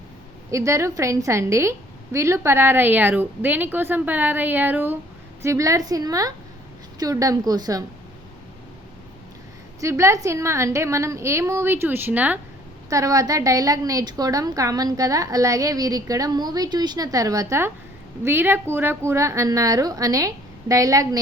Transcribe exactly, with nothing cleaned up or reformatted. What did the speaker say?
ఇద్దరు ఫ్రెండ్స్ అండి. వీళ్ళు పరారయ్యారు. దేనికోసం పరారయ్యారు? Triple R cinema చూడడం కోసం. Triple R cinema అంటే మనం ఏ మూవీ చూసినా తర్వాత డైలాగ్ నేర్చుకోవడం కామన్ కదా. అలాగే వీరిక్కడ మూవీ చూసిన తర్వాత వీర కూర కూర అన్నారు అనే డైలాగ్.